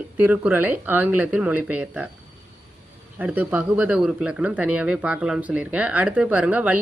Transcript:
திருக்குறளை ஆங்கிலத்தில் மொழிபெயர்த்தார். அடுத்து பகுபத உறுப்பிலக்கணம் தனியாகவே பார்க்கலாம்னு சொல்லியிருக்கேன். அடுத்து பாருங்க,